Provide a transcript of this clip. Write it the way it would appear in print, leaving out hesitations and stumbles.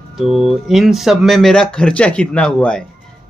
तो इन सब में मेरा खर्चा कितना हुआ है?